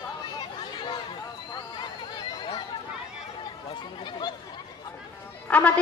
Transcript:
আমাদের।